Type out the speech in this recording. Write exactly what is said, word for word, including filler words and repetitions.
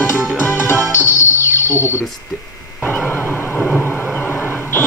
見てみてない。東北ですって。